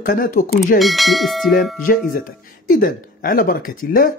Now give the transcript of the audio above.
القناة وكن جاهز لاستلام جائزتك. إذا على بركة الله.